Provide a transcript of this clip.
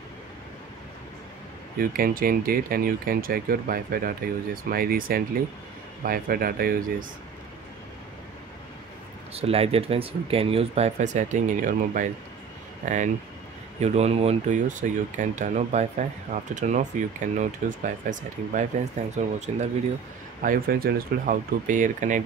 You can change date and you can check your Wi-Fi data uses. My recently Wi-Fi data uses. So like that friends, you can use Wi-Fi setting in your mobile, and you don't want to use, so you can turn off Wi-Fi. After turn off, you cannot use Wi-Fi setting. Bye friends, thanks for watching the video. I hope friends understood how to pair connect.